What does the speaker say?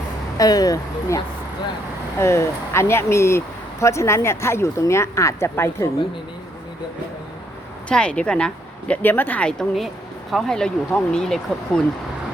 เออ เนี่ย เออ อันเนี้ยมี เพราะฉะนั้นเนี่ยถ้าอยู่ตรงเนี้ยอาจจะไปถึง ในนี้มีเดือน ใช่ เดี๋ยวก่อนนะ เดี๋ยวมาถ่ายตรงนี้ เขาให้เราอยู่ห้องนี้เลยคุณ